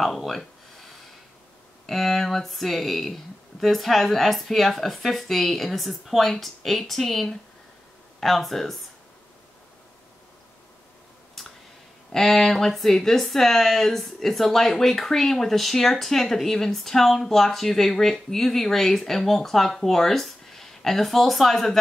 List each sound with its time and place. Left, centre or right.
0.0 s a sound: centre
1.9 s speech: centre
11.4 s clicking: centre
12.1 s speech: centre